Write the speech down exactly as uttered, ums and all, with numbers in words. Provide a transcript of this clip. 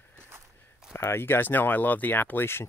Uh, you guys know I love the Appalachian